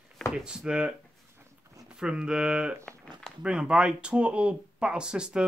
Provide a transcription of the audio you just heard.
It's from the Bring and Buy Total Battle System.